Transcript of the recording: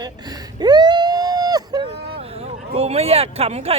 กูไม่อยากขำใคร